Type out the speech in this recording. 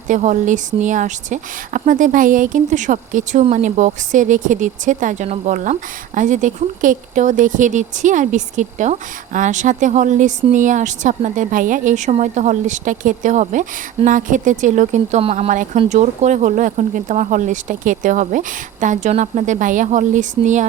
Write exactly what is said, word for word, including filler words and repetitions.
Horlicks নিয়ে আসছে। আপনাদের ভাইয়াই কিন্তু সব কিছু মানে বক্সে রেখে দিচ্ছে, তার জন্য বললাম। আর যে দেখুন কেকটাও দেখিয়ে দিচ্ছি আর বিস্কিটটাও, আর সাথে হরলিক্স নিয়ে আসছে আপনাদের ভাইয়া। এই সময় তো হরলিক্সটা খেতে হবে, না খেতে চেলেও কিন্তু আমার এখন জোর করে হলো এখন কিন্তু আমার হরলিক্সটা খেতে হবে, তার জন্য আপনাদের ভাইয়া হরলিক্স নিয়ে।